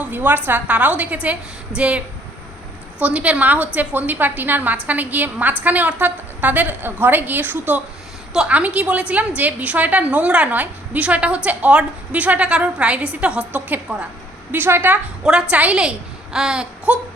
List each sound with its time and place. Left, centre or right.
0.0 s a woman's voice: right
8.3 s a woman's voice: centre
15.2 s a woman's voice: centre